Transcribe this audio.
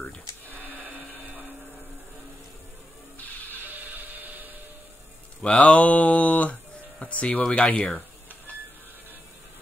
Well, let's see what we got here.